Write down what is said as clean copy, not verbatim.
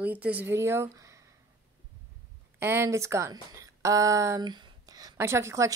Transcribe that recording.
Delete this video, and it's gone. My Chucky collection.